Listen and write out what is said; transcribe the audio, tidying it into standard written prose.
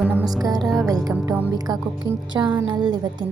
ನಮಸ್ಕಾರ, welcome to Ambika cooking channel. ಇವತ್ತಿನ